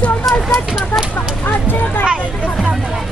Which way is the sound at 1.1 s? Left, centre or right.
Left.